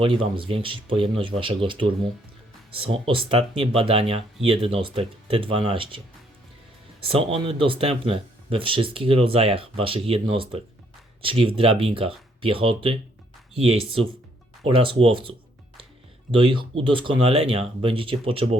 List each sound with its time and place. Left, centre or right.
0.0 s speech: centre
7.1 s speech: right